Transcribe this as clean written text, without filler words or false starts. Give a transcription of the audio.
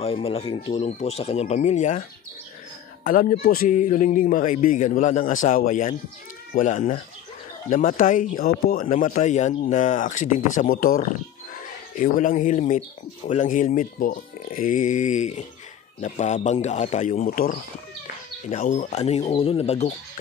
Ay malaking tulong po sa kanyang pamilya. Alam niyo po si Luningning, mga kaibigan, wala nang asawa yan. Wala na. Namatay, opo, namatay yan na aksidente sa motor. Eh walang helmet po. Eh napabangga ata yung motor. Ano yung ulo, nabagok.